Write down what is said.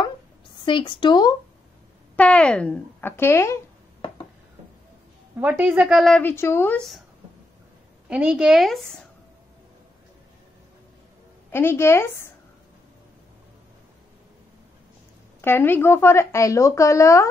6 to 10. Okay. What is the color we choose? Any guess? Any guess? Can we go for yellow color?